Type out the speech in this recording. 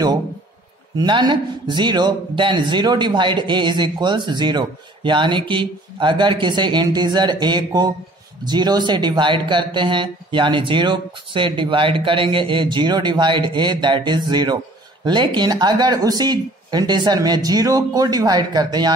None zero then 0 divide a is equals 0। यानी कि अगर किसी इंटीजर a को 0 से डिवाइड करते हैं, यानी 0 से डिवाइड करेंगे a, 0 divide a that is 0। लेकिन अगर उसी इंटीजर में 0 को डिवाइड करते हैं,